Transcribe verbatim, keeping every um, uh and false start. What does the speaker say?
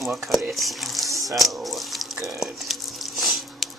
Well coated. It smells so good.